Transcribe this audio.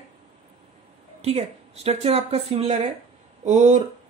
ठीक है, स्ट्रक्चर आपका सिमिलर है और।